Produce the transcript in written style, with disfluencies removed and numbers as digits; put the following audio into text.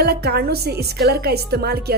अलग कारणों से इस कलर का इस्तेमाल किया।